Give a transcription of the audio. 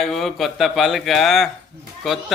కొత్త పలక, కొత్త.